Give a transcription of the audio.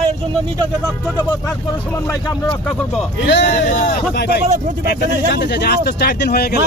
এর জন্য নিজেদের রক্ত দেবো, তারপরে সুমন ভাইকে আমরা রক্ষা করবো। আজ তো 4 দিন হয়ে গেল।